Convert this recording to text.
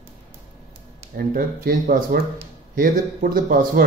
Enter, change password. Here they put the password.